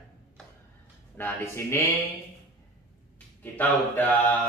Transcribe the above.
Nah, di sini kita udah